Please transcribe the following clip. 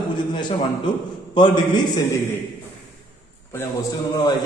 പൂജ്യത്തിന് ശേഷം 1 2 per degree centigrade. അപ്പൊ ഞാൻ ക്വസ്റ്റ്യൻ നിങ്ങൾ വായിക്കാം.